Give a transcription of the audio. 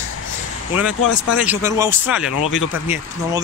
Un eventuale spareggio Perù-Australia non lo vedo per niente, non lo